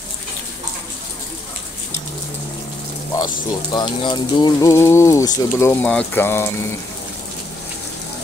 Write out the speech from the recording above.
Basuh tangan dulu sebelum makan.